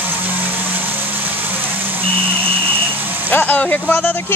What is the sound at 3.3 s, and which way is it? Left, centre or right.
Speech, left.